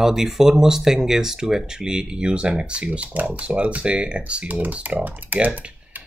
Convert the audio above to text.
Now the foremost thing is to actually use an Axios call. So I'll say axios.get.